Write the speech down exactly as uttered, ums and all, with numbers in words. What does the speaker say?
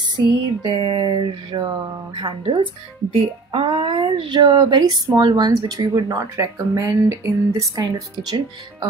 See their uh, handles. They are uh, very small ones, which we would not recommend in this kind of kitchen. Uh,